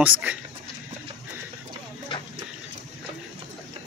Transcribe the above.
Mosque.